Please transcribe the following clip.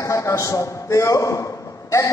থাকা সত্ত্বেও।